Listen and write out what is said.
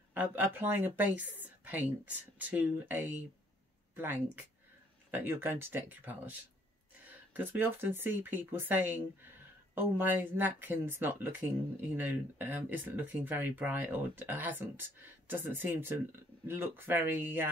Applying a base paint to a blank that you're going to decoupage. Because we often see people saying, oh, my napkin's not looking, you know, isn't looking very bright, or doesn't seem to look very